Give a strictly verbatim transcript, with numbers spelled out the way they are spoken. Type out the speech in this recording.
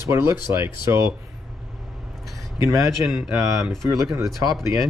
What it looks like. So you can imagine um, if we were looking at the top of the engine,